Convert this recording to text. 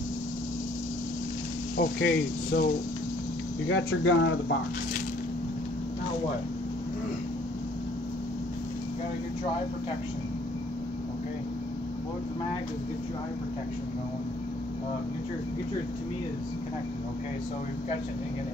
Okay, so you got your gun out of the box. Now what? You gotta get your eye protection. Okay, load your mag, get your eye protection going. Get your Tamiyas connected. Okay, so we've got you again.